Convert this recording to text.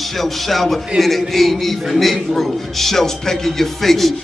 Shell shower and it ain't even April. Shells pecking your face.